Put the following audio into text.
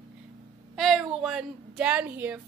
Hey everyone, Dan here.